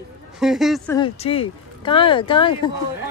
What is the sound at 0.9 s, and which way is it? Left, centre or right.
Speech, centre.